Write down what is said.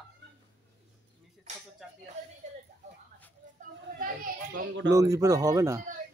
লুঙ্গি পরে হবে না।